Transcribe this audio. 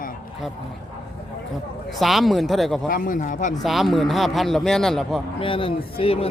ครับ ครับ 30,000 เท่าไหร่ก็พอ 35,000 35,000 แล้วแม่นั่นล่ะพ่อ แม่นั่น